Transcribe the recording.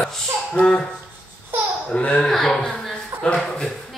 And then it goes. No, okay.